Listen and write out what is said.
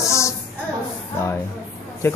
Rồi. Chứ.